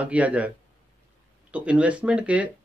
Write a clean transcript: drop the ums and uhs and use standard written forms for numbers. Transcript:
किया जाए। तो इन्वेस्टमेंट के।